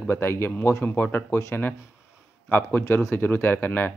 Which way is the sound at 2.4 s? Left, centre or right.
Left.